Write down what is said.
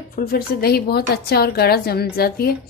Full fate से दही बहुत अच्छा और गाढ़ा जम जाती है।